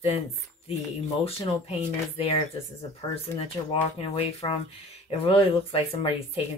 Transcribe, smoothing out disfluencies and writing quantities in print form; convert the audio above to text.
The emotional pain is there. If this is a person that you're walking away from, it really looks like somebody's taking